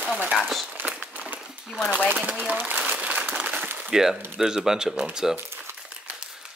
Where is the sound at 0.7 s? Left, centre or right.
Right.